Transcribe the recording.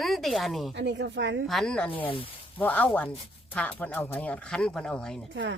นติอันนี้ อันนี้ก็ฝัน พันอันนี้อันบ่เอาอันพระเพิ่นเอาให้อันขันเพิ่นเอาให้น่ะ ค่ะ